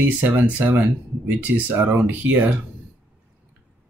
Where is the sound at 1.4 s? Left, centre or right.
Right.